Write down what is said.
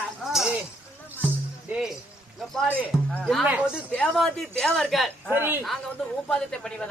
டேய், டேய், இங்க பாரு, நாங்க வந்து தேவாதி தேவர்கள். சரி. நாங்க வந்து ஊபாதத்தை பணிவதா.